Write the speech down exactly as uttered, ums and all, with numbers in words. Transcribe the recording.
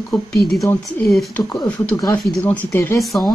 Copie d'identité, photographie d'identité récente.